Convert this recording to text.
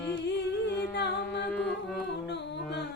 নাম গুণগান।